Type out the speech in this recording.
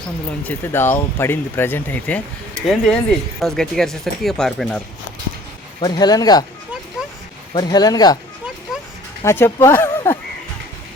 అందులోంచి అయితే దావు పడింది ప్రజెంట్ అయితే. ఏంది ఏంది రోజు గట్టిగా అరిచేసరికి ఇక పారిపోయినారు. మరి హెలెన్గా, మరి హెలెన్గా చెప్పు.